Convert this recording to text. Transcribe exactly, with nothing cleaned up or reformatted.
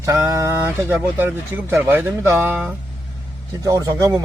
천천히 잘 보고 따르면 지금 잘 봐야 됩니다. 진짜 오늘 종장부.